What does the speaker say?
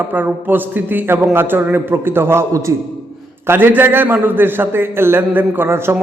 আপনার উপস্থিতি এবং আচরণে প্রকৃত হওয়া উচিত। কাজের জায়গায় মানুষদের সাথে লেনদেন করার সময়।